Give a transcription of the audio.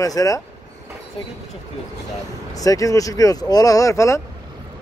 Mesela? 8,5 diyoruz biz abi. 8,5 diyoruz. Oğlaklar falan?